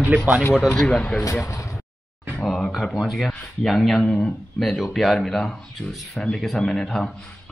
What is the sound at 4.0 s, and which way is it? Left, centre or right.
Speech, centre.